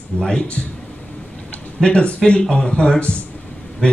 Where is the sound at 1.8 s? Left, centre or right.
Left.